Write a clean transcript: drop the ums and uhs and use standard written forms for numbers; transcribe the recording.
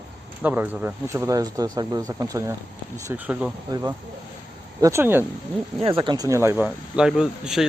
Dobra, widzowie, mi się wydaje, że to jest jakby zakończenie dzisiejszego live'a. Znaczy nie, nie zakończenie live'a. Live dzisiaj.